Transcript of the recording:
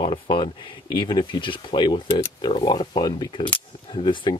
Lot of fun. Even if you just play with it, they're a lot of fun because this thing